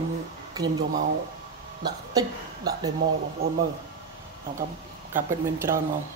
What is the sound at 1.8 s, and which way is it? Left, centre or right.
Speech, centre.